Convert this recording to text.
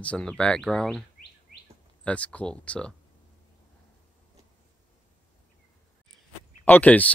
In the background. That's cool too. Okay, so.